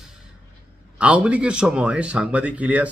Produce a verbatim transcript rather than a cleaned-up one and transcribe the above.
আওয়ামী লীগের সময় সাংবাদিক ইলিয়াস।